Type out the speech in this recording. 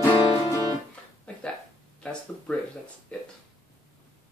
Like that. That's the bridge, that's it.